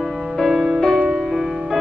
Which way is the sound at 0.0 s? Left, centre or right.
Centre.